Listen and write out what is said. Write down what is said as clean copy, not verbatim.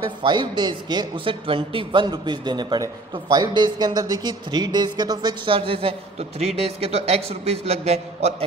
5 days के उसे 21 rupees देने पड़े। तो 5 डेज के अंदर देखिए 3 डेज के तो फिक्स चार्जेस हैं, तो 3 डेज के तो एक्स रुपीज़ लग गए और।